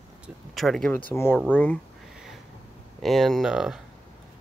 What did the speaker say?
Try to give it some more room. And